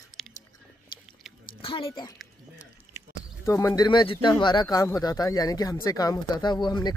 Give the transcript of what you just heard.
खा लेते हैं। तो मंदिर में जितना हमारा काम होता था, यानी कि हमसे काम होता था, वो हमने।